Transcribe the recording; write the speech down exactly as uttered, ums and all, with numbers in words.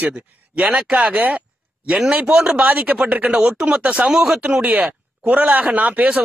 எனக்காக என்னை போன்று பாதிக்கப்பட்டிருக்கின்ற ஒட்டுமொத்த சமூகத்தினுடைய குரலாக நான் பேச.